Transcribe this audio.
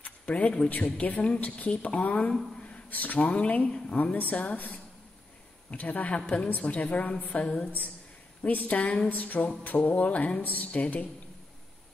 Bread which we're given to keep on strongly on this earth. Whatever happens, whatever unfolds, we stand tall and steady.